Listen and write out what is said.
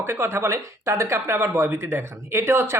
পক্ষে কথা বলে তাদেরকে আপনি আবার ভয়ভীতি দেখান। এটা হচ্ছে।